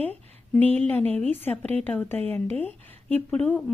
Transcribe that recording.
నీళ్ళు అనేవి సెపరేట్ అవుతాయండి. ఇప్పుడు.